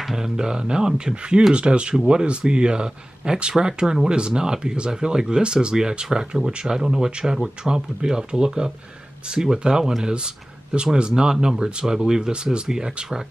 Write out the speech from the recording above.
And now I'm confused as to what is the X-Fractor and what is not, because I feel like this is the X-Fractor, which I don't know what Chadwick Tromp would be. I'll have to look up, see what that one is. This one is not numbered, so I believe this is the X-Fractor.